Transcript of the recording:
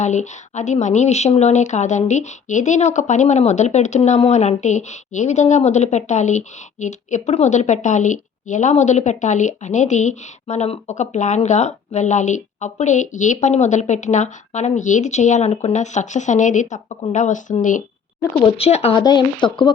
అది మనీ విషయంలోనే కాదండి, ఏదైనా ఒక పని మనం మొదలు పెడుతున్నాము అని అంటే ఏ విధంగా మొదలు పెట్టాలి, ఎప్పుడు మొదలు పెట్టాలి, ఎలా మొదలు పెట్టాలి అనేది మనం ఒక ప్లాన్గా వెళ్ళాలి. అప్పుడే ఏ పని మొదలుపెట్టినా, మనం ఏది చేయాలనుకున్నా సక్సెస్ అనేది తప్పకుండా వస్తుంది. మనకు వచ్చే ఆదాయం తక్కువ.